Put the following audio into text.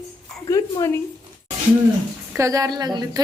Good morning. का गार लागली?